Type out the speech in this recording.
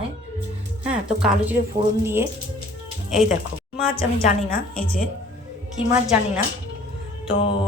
হ্যাঁ, তো কালো জিরে ফোড়ন দিয়ে এই দেখো মাছ আমি জানি না, এই যে কী মাছ জানি না, তো।